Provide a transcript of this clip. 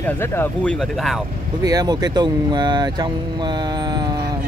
Rất là vui và tự hào. Quý vị ơi, một cây tùng trong.